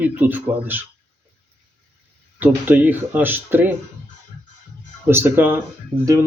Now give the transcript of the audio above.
І тут вкладиш. Тобто їх аж три. Ось така дивна.